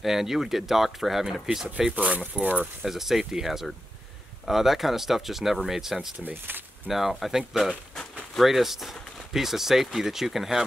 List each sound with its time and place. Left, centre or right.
0.0 s speech: centre
2.0 s speech: right
2.8 s speech: centre
6.3 s speech: right
6.9 s speech: centre